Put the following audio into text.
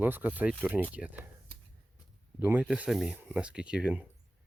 Ласка, цей турнікет. Думайте самі, наскільки він.